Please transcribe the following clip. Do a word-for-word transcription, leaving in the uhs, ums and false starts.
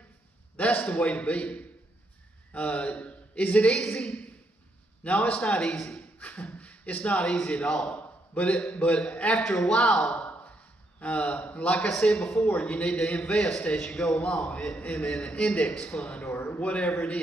That's the way to be. Uh, is it easy? No, it's not easy. It's not easy at all. But it, but after a while, uh, like I said before, you need to invest as you go along in, in an index fund or whatever it is.